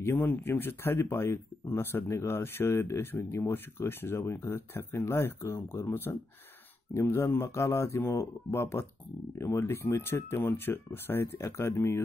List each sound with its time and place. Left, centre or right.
0.0 s speech: left